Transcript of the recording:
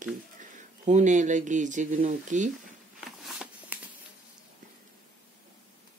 की, होने लगी जुगनू की।